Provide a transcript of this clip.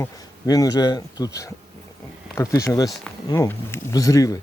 Він вже тут практично весь, ну, дозрілий.